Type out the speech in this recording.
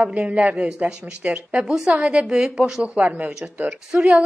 Problemlərlə üzləşmişdir və bu sahədə böyük boşluqlar mövcuddur. Suriyalı.